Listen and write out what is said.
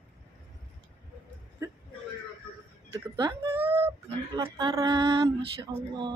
Deket banget dengan pelataran, Masya Allah.